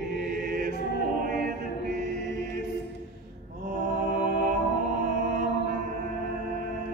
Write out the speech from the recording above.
Nefoedd byth. Amen.